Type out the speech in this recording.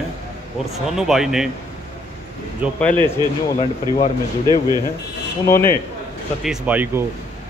और सोनू भाई ने जो पहले से न्यू हॉलैंड परिवार में जुड़े हुए हैं, उन्होंने सतीश भाई को।